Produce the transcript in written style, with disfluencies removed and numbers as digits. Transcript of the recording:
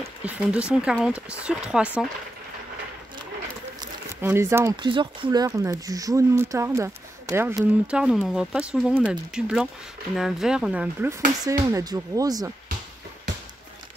Ils font 240 sur 300. On les a en plusieurs couleurs. On a du jaune moutarde. D'ailleurs, le jaune moutarde, on n'en voit pas souvent. On a du blanc, on a un vert, on a un bleu foncé, on a du rose.